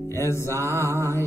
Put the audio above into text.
As I